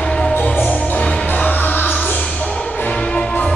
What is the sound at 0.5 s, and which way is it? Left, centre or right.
Music, left.